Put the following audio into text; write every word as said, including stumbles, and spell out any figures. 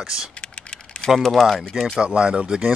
From the line, the GameStop line. The Game.